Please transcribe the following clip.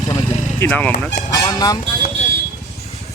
জন্য। কি নাম আপনার? আমার নাম।